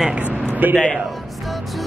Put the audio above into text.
Next video.